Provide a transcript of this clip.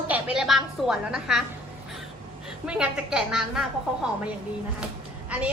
แกะไปเลยบางส่วนแล้วนะคะ ไม่งั้นจะแกะนานมากเพราะเขาห่อมาอย่างดีนะคะ อันนี้